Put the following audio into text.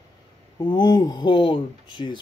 Ooh, oh, jeez.